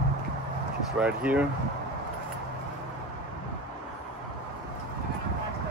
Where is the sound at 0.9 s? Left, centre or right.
Centre.